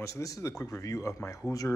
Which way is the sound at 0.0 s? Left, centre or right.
Left.